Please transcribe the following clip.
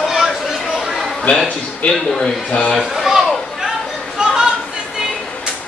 Match is in the ring, Ty. Go home, sissy.